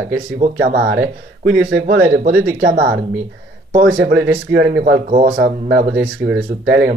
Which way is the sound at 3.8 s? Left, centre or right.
Right.